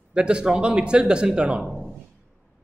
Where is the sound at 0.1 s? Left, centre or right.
Centre.